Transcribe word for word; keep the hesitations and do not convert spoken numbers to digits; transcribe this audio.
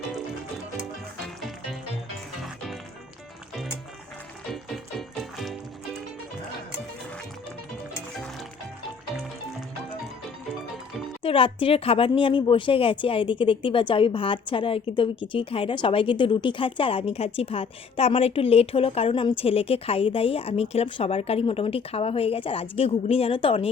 তো রাত্রিরের খাবার নিয়ে আমি বসে গেছি, আর এদিকে দেখতেই পাচ্ছ আমি ভাত ছাড়া আর কিন্তু আমি কিছুই খাই না। সবাই কিন্তু রুটি খাচ্ছে আর আমি খাচ্ছি ভাত। তা আমার একটু লেট হলো, কারণ আমি ছেলেকে খাইয়ে দাইয়ে আমি খেলাম, সবার কারই মোটামুটি খাওয়া হয়ে গেছে। আর আজকে ঘুগনি জানো তো অনেক।